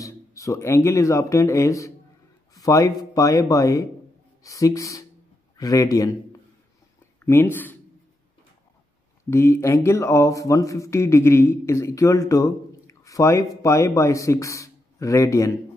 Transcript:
So angle is obtained as 5 pi by 6 radian. Means the angle of 150 degree is equal to 5 pi by 6 radian.